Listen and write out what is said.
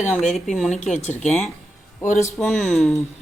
வெதுப்பி முணுக்கி வச்சுருக்கேன். ஒரு ஸ்பூன்.